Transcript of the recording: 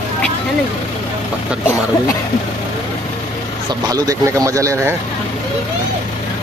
पत्थर क्यों मारोगे? सब भालू देखने का मजा ले रहे हैं।